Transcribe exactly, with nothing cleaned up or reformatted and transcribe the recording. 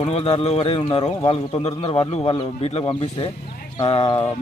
కొనుగోలుదారులు ఎవరైతే ఉన్నారో వాళ్ళు తొందర తొందర వడ్లు వాళ్ళు బీట్లకు పంపిస్తే.